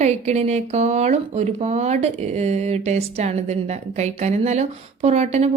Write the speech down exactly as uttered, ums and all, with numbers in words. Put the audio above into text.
കഴിക്കണതിനേക്കാളും ഒരുപാട് ടേസ്റ്റാണ് ഇത് ഉണ്ടാ കഴിക്കാൻ. എന്നാലോ പൊറോട്ടനെ.